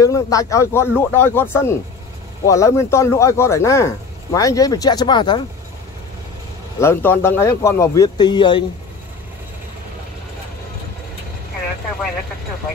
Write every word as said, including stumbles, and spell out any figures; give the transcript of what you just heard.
យើងនឹងដាច់ឲ្យគាត់លក់ដល់ឲ្យគាត់សិនព្រោះឥឡូវមានតន់លក់ឲ្យគាត់ហើយណាម៉ែនិយាយបញ្ជាក់ច្បាស់តាឥឡូវមិនតន់ដឹងអីគាត់មកវាទីអី ទៅទៅទៅទៅ។